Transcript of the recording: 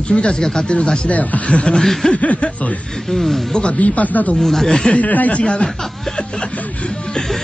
君たちが買ってる雑誌だよ。そうです。うん、僕は B パスだと思うな。絶対違う。